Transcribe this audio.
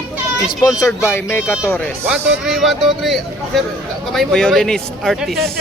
Sponsored by Mecca Torres. 1, 2, 3, 1, 2, 3. Sir, kamay mo, kamay. Violinist artist.